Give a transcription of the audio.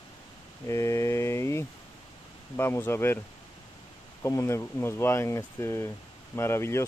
Y vamos a ver cómo nos va en este maravilloso.